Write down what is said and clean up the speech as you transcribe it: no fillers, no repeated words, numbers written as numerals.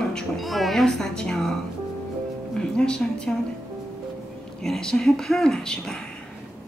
出来哦，要撒娇，要撒娇的，原来是害怕了是吧？